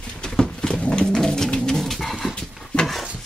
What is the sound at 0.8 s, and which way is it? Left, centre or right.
Pigeon, left.